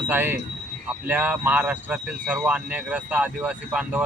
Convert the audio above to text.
आहे. आपल्या महाराष्ट्रातील सर्व अन्यायग्रस्त आदिवासी बांधव.